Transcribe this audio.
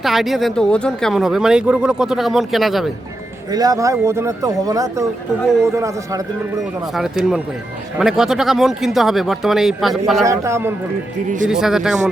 একটা আইডিয়া দেন তো ওজন কেমন হবে, মানে এই গরুগুলো কত টাকা মন কেনা যাবে? এলা ভাই ওজনের তো হবে না, তো তবুও ওজন আছে 3.5 মণ করে ওজন আছে। 3.5 মন করে, মানে কত টাকা মন কিনতে হবে বর্তমানে এই পালার? টাকা মন পড়বে। 30,000 টাকা মন।